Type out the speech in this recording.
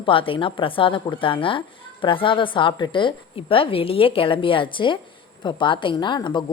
பார்த்தீங்கன்னா பிரசாதம் கொடுத்தாங்க. பிரசாதம் சாப்பிட்டுட்டு இப்போ வெளியே கிளம்பியாச்சு. இப்போ பார்த்தீங்கன்னா நம்ம.